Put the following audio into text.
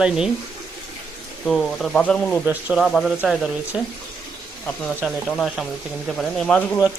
নেই। তো ওটার বাজার মূল্য বেশ চড়া, বাজারে চাহিদা রয়েছে। আপনারা চাইলে এটা অনায়াসে আমাদের থেকে নিতে পারেন। এই মাছগুলো।